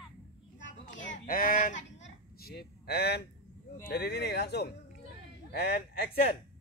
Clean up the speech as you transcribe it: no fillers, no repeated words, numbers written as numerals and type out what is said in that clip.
And dari ini langsung. And action.